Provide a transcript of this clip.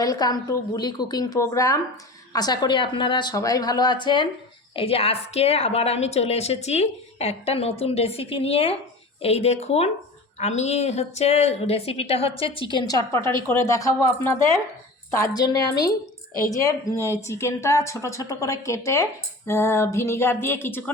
Welcome to Buli cooking program. আশা করি আপনারা সবাই ভালো আছেন। এই যে আজকে আবার আমি চলে এসেছি একটা নতুন রেসিপি নিয়ে। এই দেখুন, আমি হচ্ছে রেসিপিটা হচ্ছে চিকেন চটপটারি করে দেখাবো আপনাদের। তার জন্যে আমি এই যে চিকেনটা ছোট ছোট করে কেটে ভিনিগার দিয়ে কিছুক্ষণ।